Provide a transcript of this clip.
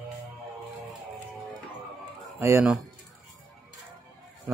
Ayan o.